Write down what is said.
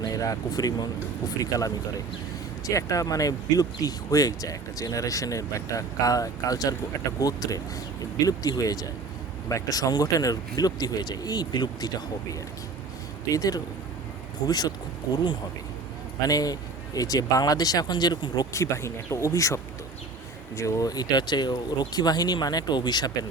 এরা কুফরি কালামি করে, যে একটা মানে বিলুপ্তি হয়ে যায় একটা জেনারেশনের বা একটা কালচার, একটা গোত্রের বিলুপ্তি হয়ে যায় বা একটা সংগঠনের বিলুপ্তি হয়ে যায়। এই বিলুপ্তিটা হবে আর কি। তো এদের ভবিষ্যৎ খুব করুণ হবে। মানে এই যে বাংলাদেশে এখন যেরকম রক্ষী বাহিনী একটা অভিশপ্ত, যে এটা হচ্ছে রক্ষী বাহিনী মানে একটা অভিশাপের।